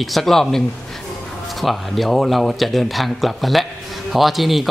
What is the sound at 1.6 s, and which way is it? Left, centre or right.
A man's voice, centre.